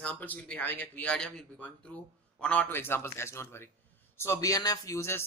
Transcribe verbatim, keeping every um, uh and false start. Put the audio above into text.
Examples, we'll be having a clear idea. We'll be going through one or two examples, guys, don't worry. So B N F uses